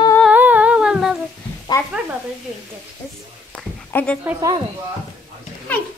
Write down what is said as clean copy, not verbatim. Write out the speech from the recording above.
Oh, I love it. That's my mother doing dishes. And that's my father. Hi.